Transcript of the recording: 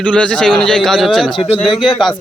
Schedule হয়েছে সেই অনুযায়ী কাজ হচ্ছে না। শিডিউল দেখে কাজ।